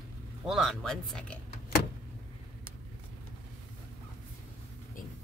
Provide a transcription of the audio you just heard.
Hold on one second.